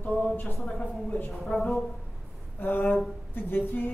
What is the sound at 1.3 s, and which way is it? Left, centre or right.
Speech, centre.